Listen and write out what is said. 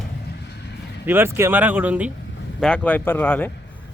Reverse camera కూడా ఉంది. Back wiper రాలే.